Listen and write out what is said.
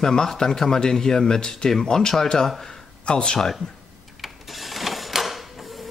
Mehr macht, dann kann man den hier mit dem On-Schalter ausschalten.